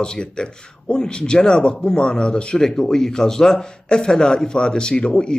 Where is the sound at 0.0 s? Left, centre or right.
Left.